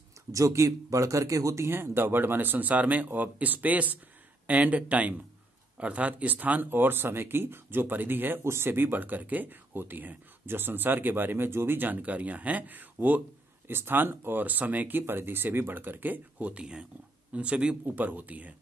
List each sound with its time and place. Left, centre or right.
0.3 s speech: right